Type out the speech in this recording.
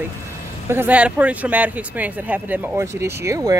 Because I had a pretty traumatic experience that happened at my orgy this year where